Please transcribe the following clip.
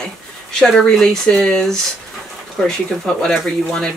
Shutter releases. Of course, you can put whatever you wanted.